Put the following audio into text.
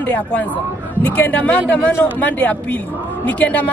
Ya kwanza, nikaenda maandamano Monday ya pili, nikaenda.